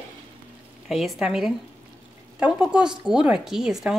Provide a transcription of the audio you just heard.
Ahí está, miren. Está un poco oscuro aquí, está